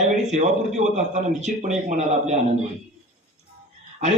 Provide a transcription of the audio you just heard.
त्यावेळी सेवापूर्ती होत असताना निश्चितपणे एक मनाला आपले आनंद होईल. आणि.